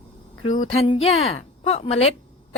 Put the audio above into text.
ครูธัญญาเพาะเมล็ด